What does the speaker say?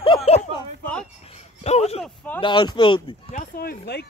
What the fuck? What the fuck? That was filthy. Y'all saw his leg?